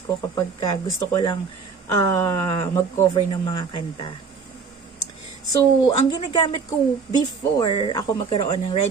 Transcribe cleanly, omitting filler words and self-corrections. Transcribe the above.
Ko kapag gusto ko lang mag-cover ng mga kanta. So, ang ginagamit ko before ako magkaroon ng